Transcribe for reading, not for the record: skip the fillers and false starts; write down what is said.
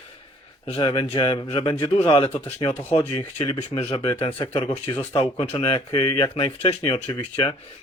Że będzie duża, ale to też nie o to chodzi. Chcielibyśmy, żeby ten sektor gości został ukończony jak najwcześniej oczywiście.